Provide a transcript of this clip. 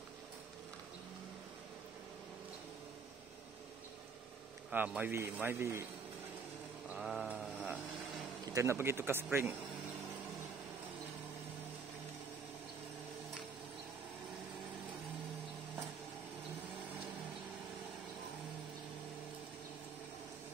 Myvi. Kita nak pergi tukar spring.